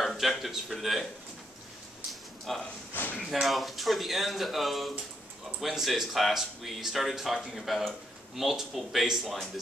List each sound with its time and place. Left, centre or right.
0.0 s speech: centre
2.0 s a sound: centre
2.9 s speech: left
3.3 s speech: centre